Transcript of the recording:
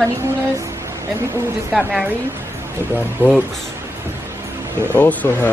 Honeymooners and people who just got married. They got books. They also have.